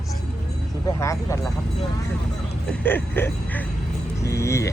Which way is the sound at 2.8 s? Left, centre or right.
Centre.